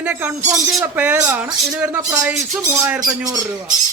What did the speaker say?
പിന്നെ കൺഫേം ചെയ്ത പെയറാണ്. ഇതിന് വരുന്ന പ്രൈസ് 3500 രൂപ.